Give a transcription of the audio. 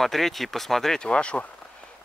Смотреть и посмотреть вашу.